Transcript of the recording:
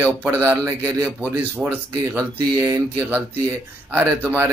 ऊपर डालने के लिए पुलिस फोर्स की गलती है, इनकी गलती है। अरे तुम्हारे।